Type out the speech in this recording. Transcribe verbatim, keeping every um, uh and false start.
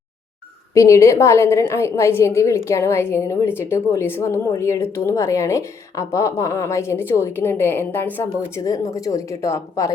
പിന്നീട് ബാലേന്ദ്രൻ വൈജയന്തി വിളിക്കുകയാണ്. വൈജയന്തിനെ വിളിച്ചിട്ട് പോലീസ് വന്ന് മൊഴിയെടുത്തു എന്ന് പറയാണ്. അപ്പോൾ വൈജയന്തി ചോദിക്കുന്നുണ്ട്, എന്താണ് സംഭവിച്ചത് എന്നൊക്കെ ചോദിക്കും കേട്ടോ. അപ്പോൾ പറയും.